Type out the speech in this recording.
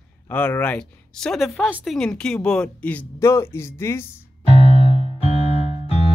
All right, so the first thing in keyboard is do is this.